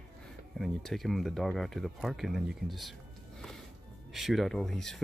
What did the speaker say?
And then you take him, the dog, out to the park, and then you can just shoot out all his food.